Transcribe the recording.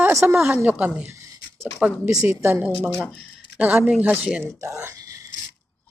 Samahan nyo kami sa pagbisita ng aming hasyenda.